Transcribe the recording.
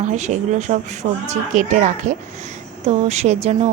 হয় সেগুলো সব সবজি কেটে রাখে, তো সেজন্য।